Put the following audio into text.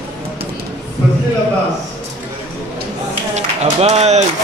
Fazil Abbas. Abbas.